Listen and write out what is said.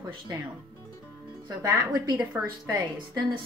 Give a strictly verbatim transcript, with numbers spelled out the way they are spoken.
Push down. So that would be the first phase. Then the